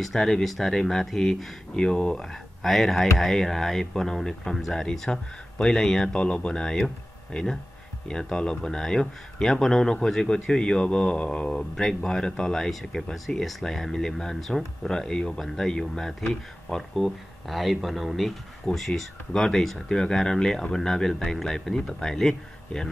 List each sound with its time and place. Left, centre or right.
0.0 s speech: centre
2.2 s speech: centre; by 11.6 s left
11.7 s speech: centre